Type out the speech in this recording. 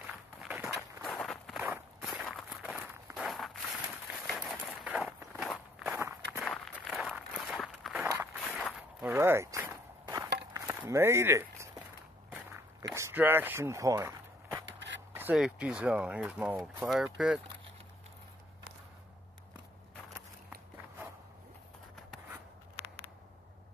All right, made it. Extraction point. Safety zone. Here's my old fire pit.